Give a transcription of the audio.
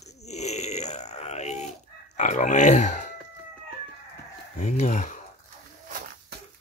A comer. Venga.